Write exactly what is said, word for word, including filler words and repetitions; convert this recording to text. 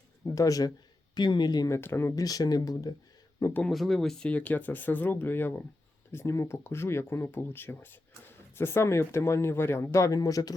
Даже пів міліметра, ну, більше не буде. Ну, по можливості, як я це все зроблю, я вам зніму, покажу, як воно вийшло. Це самий оптимальний варіант. Да, він може.